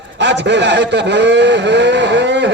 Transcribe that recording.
आज गेला आहे तो. हो हो हो.